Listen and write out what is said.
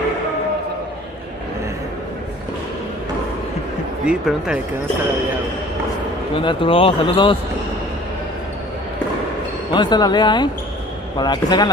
Di, pregúntale que dónde está la Lea, güey. ¿Qué onda, Arturo? Saludos. ¿Dónde está la Lea, eh? Para que se hagan la